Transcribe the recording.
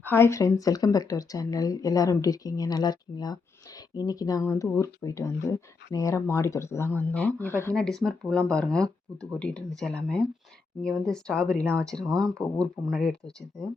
Hi friends, welcome back to our channel. எல்லோரும் எப்படி இருக்கீங்க? நல்லா இருக்கீங்களா? இன்றைக்கி நாங்கள் வந்து ஊருக்கு போயிட்டு வந்து நேராக மாடி தோட்டத்துக்கு தாங்க வந்தோம். இங்கே பார்த்தீங்கன்னா டிசம்பர் பூலாம் பாருங்கள், பூத்து கொட்டிகிட்டு இருந்துச்சு எல்லாமே. இங்கே வந்து ஸ்ட்ராபெரிலாம் வச்சுருக்கோம். இப்போ ஊருக்கு முன்னாடி எடுத்து வச்சது.